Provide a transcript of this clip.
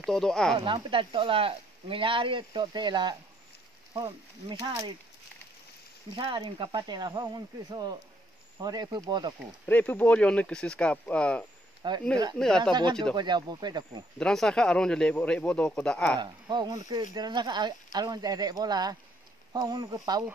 To do a. Ho lampu ta to la nginya ari to te la. Ho misa ari, misa ari kapate la ho ngunu ke so ho repu bo doku. Repu bo lyo ne ke siska, ne ata bo chi do. Ko ja bo pe doku. Dran sakha aron jo le bo, re bo do ko da a. Ho ngunu ke dran sakha aron de re bo la. Ho ngunu ke pabu.